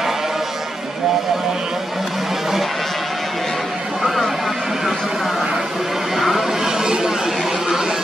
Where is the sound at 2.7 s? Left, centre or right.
Centre.